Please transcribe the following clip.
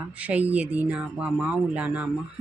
সাইয়্যিদিনা ওয়া মাওলানা।